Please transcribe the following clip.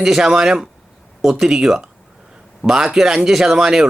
ശതമാനം ഒത്തിരിക്കുക, ബാക്കി ഒരു 5% ഉള്ളൂ.